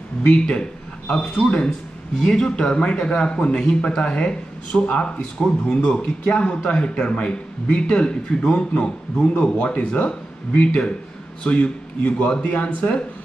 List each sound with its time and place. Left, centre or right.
0.2 s a man's voice: left